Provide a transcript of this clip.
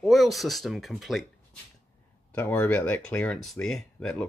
Oil system complete. Don't worry about that clearance there. That looks